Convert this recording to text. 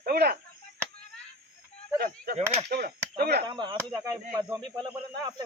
घेऊन या. थांबा, थांबा, असू द्या काय झोंबी पल पल ना आपल्या.